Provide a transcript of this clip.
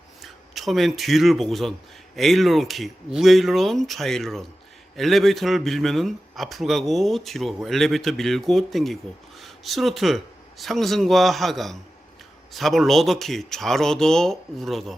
처음엔 뒤를 보고선 aileron 키, 우aileron, 좌aileron, 엘리베이터를 밀면은 앞으로 가고 뒤로 가고, 엘리베이터 밀고 당기고, 스로틀 상승과 하강, 4번 rudder 키, 좌rudder, 우rudder.